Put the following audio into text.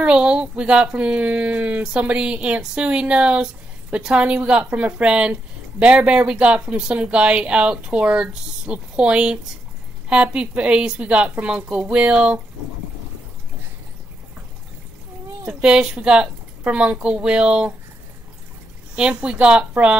Turtle we got from somebody Aunt Suey knows. Batani we got from a friend. Bear Bear we got from some guy out towards La Pointe. Happy Face we got from Uncle Will. The fish we got from Uncle Will. Imp we got from